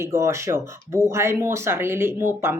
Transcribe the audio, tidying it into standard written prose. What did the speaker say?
Negosyo. Buhay mo, sarili mo, pamilya.